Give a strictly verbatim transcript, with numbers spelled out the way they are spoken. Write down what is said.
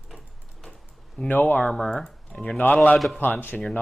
No armor, and you're not allowed to punch, and you're not.